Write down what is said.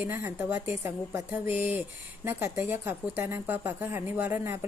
hantvā tesaṃ upaddave. Nakkhattayakkhabhūtānaṃ pāpaggahanivāraṇā,